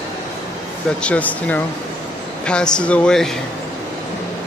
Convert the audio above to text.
That just, you know, passes away.